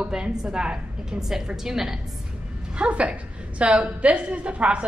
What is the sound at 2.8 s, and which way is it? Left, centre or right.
A woman's voice, right.